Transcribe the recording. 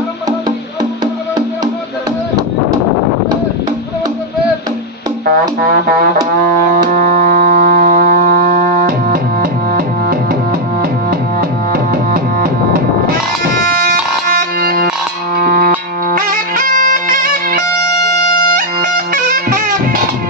(no speech)